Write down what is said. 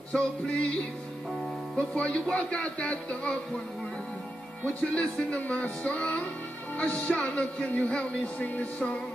So please, before you walk out that door, one word, would you listen to my song? Ashana, can you help me sing this song?